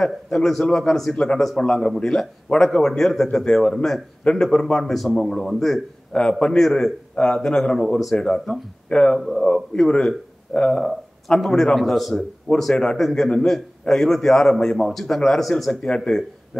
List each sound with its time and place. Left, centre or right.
0.0 s a man's voice: centre
8.2 s a man's voice: centre
9.2 s a man's voice: centre
10.8 s a man's voice: centre